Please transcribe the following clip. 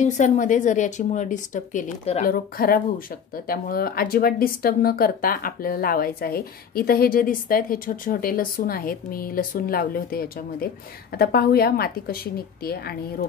दिवसांमध्ये जर याची मुळं डिस्टर्ब केली तर आपलं रोप खराब होऊ शकतं, त्यामुळं अजिबात डिस्टर्ब न करता आपल्याला लावायचं आहे. इथं हे जे दिसत आहेत हे छोटे छोटे लसूण आहेत, मी लसूण लावले होते याच्यामध्ये. आता पाहूया माती कशी निघते आणि रोप.